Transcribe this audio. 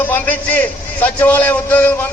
పంపించి సచివాలయ ఉద్యోగులు.